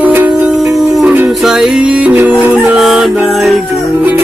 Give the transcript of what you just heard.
Sa inyo nanay ko.